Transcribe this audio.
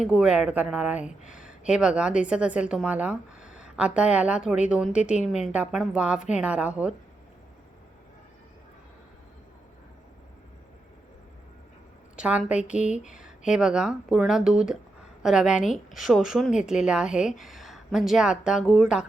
गूळ ॲड करणार आहे. हे बघा, दिसत असेल तुम्हाला. आता याला थोडी 2 ते 3 मिनटं आपण वाफ घेणार आहोत. छानपैकी हे बघा, पूर्ण दूध रव्याने शोषून घेतलेलं आहे. म्हणजे आता गूळ टाक.